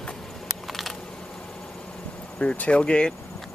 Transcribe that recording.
Rear tailgate.